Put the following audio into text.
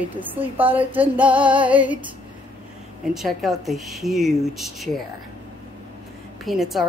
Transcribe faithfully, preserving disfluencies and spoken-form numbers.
To sleep on it tonight. And check out the huge chair. Peanuts are.